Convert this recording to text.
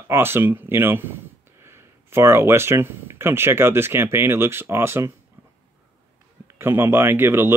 Awesome, you know, far out Western. Come check out this campaign. It looks awesome. Come on by and give it a look.